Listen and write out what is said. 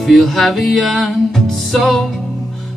Feel heavy and so.